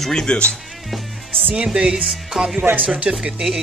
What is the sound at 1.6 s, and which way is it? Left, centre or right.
Speech, centre.